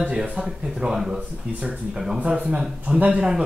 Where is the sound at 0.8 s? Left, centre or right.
Centre.